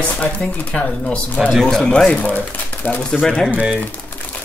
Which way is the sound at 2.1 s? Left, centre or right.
Left.